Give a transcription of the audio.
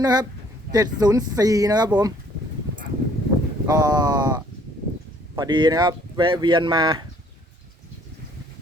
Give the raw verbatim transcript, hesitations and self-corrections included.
นะครับ เจ็ดศูนย์สี่ นะครับผม ก็ พอดีนะครับ แวะเวียนมา